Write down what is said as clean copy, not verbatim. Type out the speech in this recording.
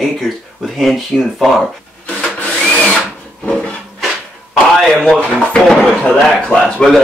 Acres with Handhewn Farm. I am looking forward to that class. We're going